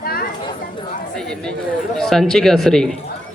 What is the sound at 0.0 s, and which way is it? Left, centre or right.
Chatter, left.